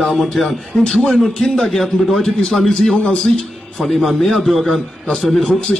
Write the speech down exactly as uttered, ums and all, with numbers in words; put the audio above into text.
Damen und Herren. In Schulen und Kindergärten bedeutet Islamisierung aus Sicht von immer mehr Bürgern, dass wir mit Rücksicht